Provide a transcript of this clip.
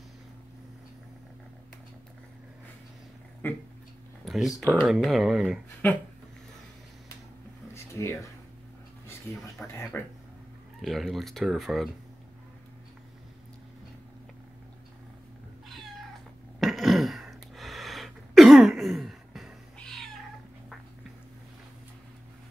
He's purring now, ain't he? He's scared. He's scared what's about to happen. Yeah, he looks terrified.